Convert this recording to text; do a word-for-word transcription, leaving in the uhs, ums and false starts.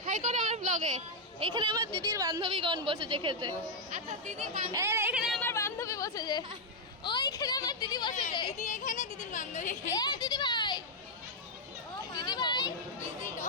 High করে আমার ব্লগে। এখানে আমার দিদির বান্ধবীগণ বসেছে খেতে। আচ্ছা, দিদির। এই, এখানে আমার বান্ধবী বসেছে, ওইখানে আমার দিদি বসেছে। দিদি এখানে, দিদির বান্ধবী। এ দিদি ভাই, দিদি ভাই।